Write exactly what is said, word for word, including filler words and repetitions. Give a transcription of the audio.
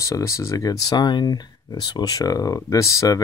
So this is a good sign. This will show this uh,